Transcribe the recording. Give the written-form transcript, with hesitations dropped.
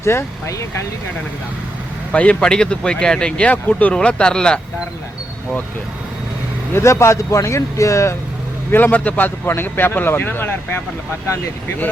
சரி. பையன் கல்வி கடனுக்கு தான். பையன் படிக்கிறதுக்கு போய் கேட்டீங்க, கூட்டுறவுல தரல. தரல. ஓகே. எதை பார்த்து போனீங்க? விளம்பரத்தை பார்த்து போனீங்க, பேப்பரில் வந்து. தினமலர் பேப்பரில் 10ஆம் தேதி.